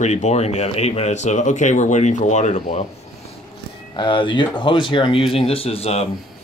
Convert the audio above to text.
Pretty boring to have 8 minutes of, okay, we're waiting for water to boil. The hose here I'm using, this is